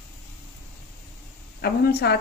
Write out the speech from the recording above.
अब हम साथ